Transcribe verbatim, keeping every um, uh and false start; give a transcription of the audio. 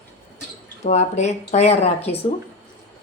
તો આપણે તૈયાર રાખીશું.